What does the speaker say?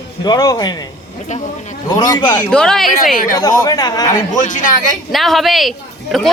ডরও হয় নাই। ডোরো হয়ে গেছে। আমি বলছি না আগে। না হবে।